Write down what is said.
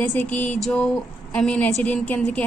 जैसे कि जो अमीनो एसिड इनके अंदर क्या।